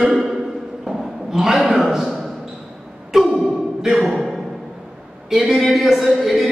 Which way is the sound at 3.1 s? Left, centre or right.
Centre.